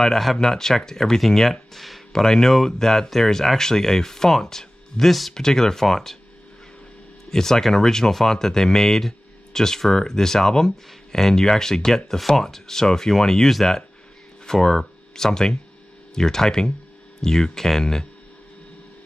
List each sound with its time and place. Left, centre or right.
0.0 s speech: centre
7.2 s speech: centre